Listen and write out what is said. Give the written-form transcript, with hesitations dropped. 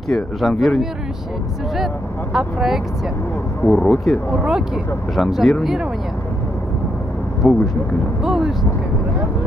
Жонглирование. Информирующий сюжет о проекте Уроки. Уроки жонглирования. Булыжниками. Булыжниками.